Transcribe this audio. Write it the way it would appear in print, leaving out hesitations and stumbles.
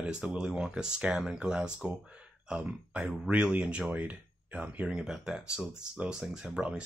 That is the Willy Wonka scam in Glasgow. I really enjoyed hearing about that. So those things have brought me